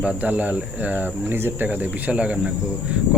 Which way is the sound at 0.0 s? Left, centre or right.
Centre.